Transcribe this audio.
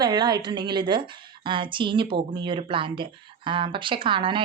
വെള്ളമായിട്ടുണ്ടെങ്കിൽ ഇത് ചീഞ്ഞു പോകും ഈ ഒരു പ്ലാന്റ്. പക്ഷെ കാണാനായിട്ട്.